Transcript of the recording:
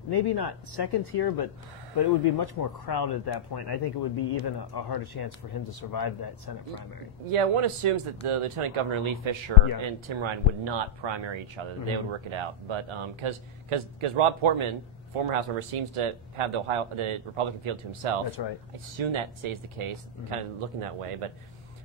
Maybe not second tier, but it would be much more crowded at that point. I think it would be even a harder chance for him to survive that Senate primary. Yeah, one assumes that the Lieutenant Governor Lee Fisher and Tim Ryan would not primary each other. That they would work it out. But because Rob Portman, former House member, seems to have the Republican field to himself. That's right. I assume that stays the case, kind of looking that way. But